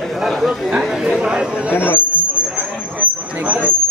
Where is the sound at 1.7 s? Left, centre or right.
Left.